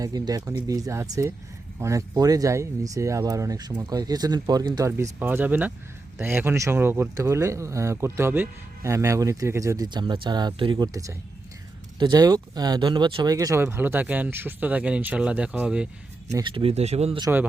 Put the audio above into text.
কিন্তু এখনই বীজ আছে, অনেক পড়ে যায় নিচে, আবার অনেক সময় কিছুদিন পর কিন্তু আর বীজ পাওয়া যাবে না। তাই এখনই সংগ্রহ করতে হবে মেহগনি থেকে যদি আমরা চারা তৈরি করতে চাই। তো যাই হোক, ধন্যবাদ সবাইকে, সবাই ভালো থাকেন, সুস্থ থাকেন, ইনশাল্লাহ দেখা হবে নেক্সট ভিডিওতে। সে পর্যন্ত সবাই।